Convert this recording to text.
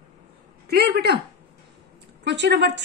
Clear बेटा? Question number